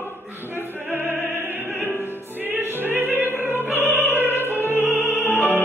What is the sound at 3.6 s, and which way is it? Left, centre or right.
Opera, right.